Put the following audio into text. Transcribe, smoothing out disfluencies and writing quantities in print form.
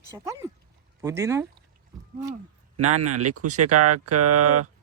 છે કોને? પુદીનો? ના ના, લખ્યું છે કાક.